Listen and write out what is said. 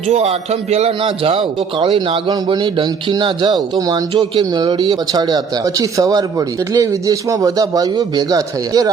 જો આઠમ પેલા ના જાવ તો કાળી નાગણ બની ડંખી ના જાવ તો માનજો કે મેલડીએ પછાડ્યા હતા. પછી સવાર પડી એટલે વિદેશમાં બધા ભાઈઓ ભેગા થયા કે.